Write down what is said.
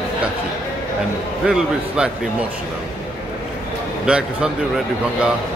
Touching and a little bit slightly emotional. Director Sandeep Reddy Vanga.